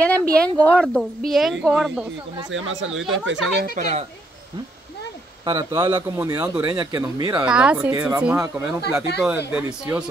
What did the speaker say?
Vienen bien gordos, bien gordos. ¿Y cómo se llama? Saluditos especiales para toda la comunidad hondureña que nos mira, ¿verdad? Porque vamos a comer un platito delicioso.